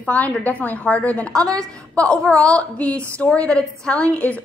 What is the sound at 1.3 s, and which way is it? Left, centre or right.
A woman's voice, centre.